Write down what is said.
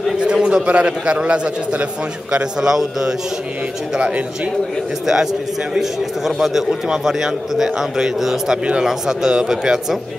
Sistemul de operare pe care rulează acest telefon și cu care se laudă și cei de la LG este Ice Cream Sandwich. Este vorba de ultima variantă de Android stabilă lansată pe piață.